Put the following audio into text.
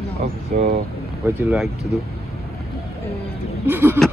Okay, so what do you like to do?